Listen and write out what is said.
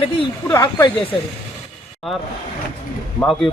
ఇప్పుడు ఆక్యుపై చేశారు. మాకు.